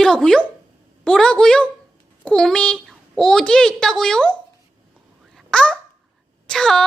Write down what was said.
라고요? 뭐라고요? 곰이 어디에 있다고요? 아, 저.